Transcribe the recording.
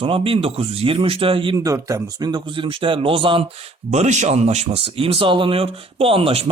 Sonra 1923'te 24 Temmuz 1923'te Lozan Barış Anlaşması imzalanıyor. Bu anlaşma